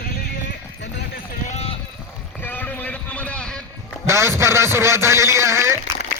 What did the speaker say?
15 ते 16 खेळाडू मैदानामध्ये आहेत. धाव स्पर्धा सुरुवात झालेली आहे.